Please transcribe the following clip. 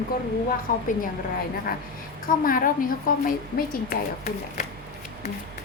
ก็รู้ว่าเขาเป็นอย่างไรนะคะ เข้ามารอบนี้เขาก็ไม่จริงใจกับคุณแหละ